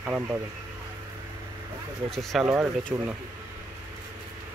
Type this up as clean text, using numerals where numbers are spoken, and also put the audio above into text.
আরাম পাবেন। এটা হচ্ছে সালোয়ার, এটা চূর্ণ।